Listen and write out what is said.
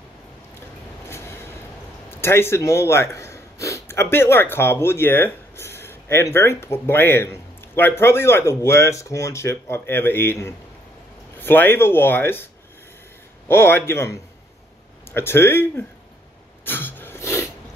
Tasted more like, a bit like cardboard, yeah, and very bland. Like probably like the worst corn chip I've ever eaten. Flavor wise, oh, I'd give them a 2.